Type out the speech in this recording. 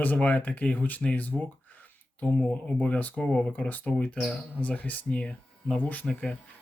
Визиває такий гучний звук, тому обов'язково використовуйте захисні навушники.